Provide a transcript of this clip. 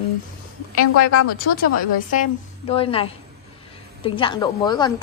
Em quay qua một chút cho mọi người xem. Đôi này tình trạng độ mới còn.